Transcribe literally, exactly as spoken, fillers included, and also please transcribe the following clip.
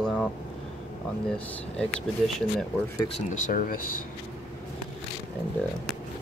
Out on this Expedition that we're fixing to service, and uh,